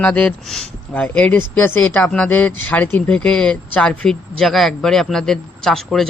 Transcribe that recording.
আপনাদের 8 SP আছে, এটা আপনাদের 3.5 থেকে 4 ফিট জায়গা একবারে আপনাদের চাষ করে।